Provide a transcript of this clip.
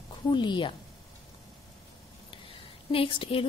খুলিয়া। নেক্সট।